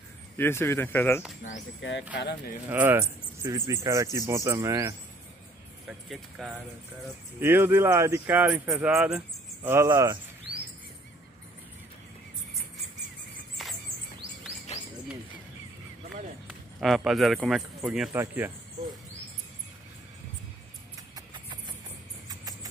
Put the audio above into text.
E esse vídeo é enfesado? Não, esse aqui é cara mesmo. Olha, esse vídeo de cara aqui bom também. Esse aqui é cara, cara. E o de lá, de cara enfesada. Olha lá. Ah, rapaziada, como é que o foguinho tá aqui, ó.